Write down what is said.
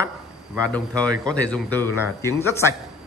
Và đồng thời có thể dùng từ là tiếng rất sạch.